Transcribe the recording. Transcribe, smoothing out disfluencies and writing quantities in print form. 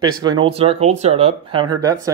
Basically an old start, cold startup. Haven't heard that